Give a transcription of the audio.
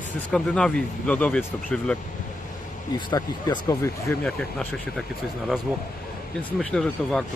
Ze Skandynawii lodowiec to przywlekł i w takich piaskowych ziemiach jak nasze się takie coś znalazło, więc myślę, że to warto.